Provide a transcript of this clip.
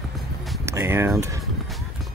And